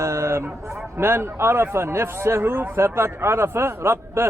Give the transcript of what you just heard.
Men arafa nefsehu fakat arafa rabbehu.